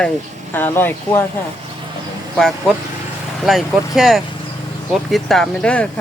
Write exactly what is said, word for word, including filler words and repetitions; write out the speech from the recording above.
ห้าร้อยกว่าค่ะ ฝากกด ไลค์กดแชร์ กดติดตามให้เด้อค่ะ